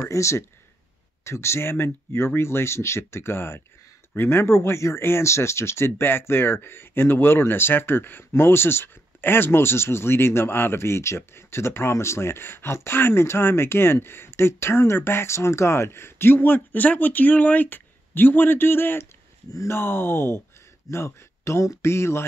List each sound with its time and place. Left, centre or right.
0.0 s speech: left
1.2 s speech: left
5.9 s speech: left
20.9 s speech: left